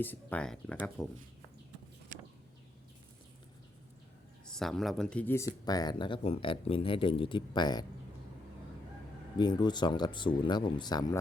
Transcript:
28 นะครับผม สำหรับวันที่ 28 นะครับผมแอดมินให้เด่นอยู่ที่ 8 วิ่งรูด 2 กับ 0 นะครับผมสำหรับ